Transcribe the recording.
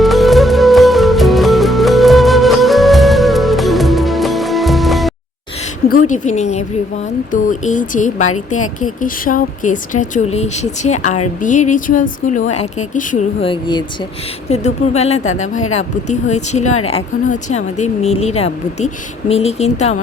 Good evening everyone. তো এই যে বাড়িতে একে একে সব গেস্টরা চলে এসেছে আর বিয়ের রিচুয়ালসগুলো একে একে শুরু হয়ে গিয়েছে। তো দুপুরবেলা দাদা ভাইয়ের আব্বুতি হয়েছিল আর এখন হচ্ছে আমাদের মিলির আব্বুতি। মিলি কিন্তু আমার